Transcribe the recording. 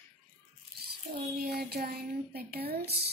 So we are joining petals.